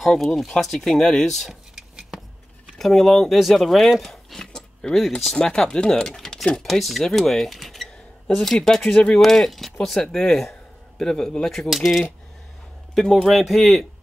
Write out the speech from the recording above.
Horrible little plastic thing that is. Coming along, there's the other ramp. It really did smack up, didn't it? It's in pieces everywhere. There's a few batteries everywhere. What's that there? Bit of electrical gear. Bit more ramp here.